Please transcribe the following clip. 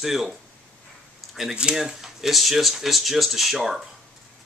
Steel. And again, it's just as sharp.